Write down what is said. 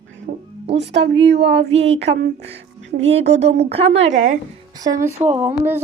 Ustawiła w jego domu kamerę przemysłową, by